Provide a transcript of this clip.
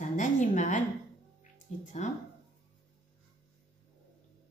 Un animal. Est un.